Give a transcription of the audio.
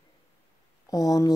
On.